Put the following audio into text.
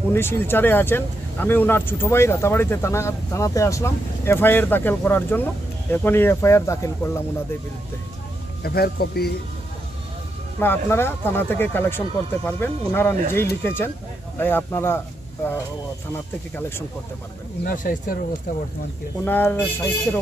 উনি শিলচরে আছেন। আমি ওনার ছোটো ভাই রাতাবাড়িতে থানাতে আসলাম এফআইআর দাখিল করার জন্য। এখনই এফআইআর দাখিল করলাম ওনাদের বিরুদ্ধে। এফআইআর কপি না, আপনারা থানা থেকে কালেকশন করতে পারবেন, ওনারা নিজেই লিখেছেন, তাই আপনারা থানার থেকে কালেকশন করতে পারবেন। ওনার স্বাস্থ্যের অবস্থা বর্তমান কি? ওনার স্বাস্থ্যের।